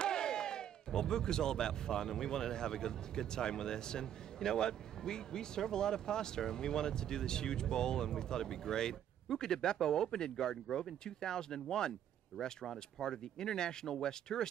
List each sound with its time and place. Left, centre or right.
0.0 s speech: left